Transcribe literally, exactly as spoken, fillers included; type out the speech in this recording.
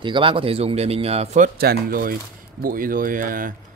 Thì các bác có thể dùng để mình phớt trần rồi bụi rồi.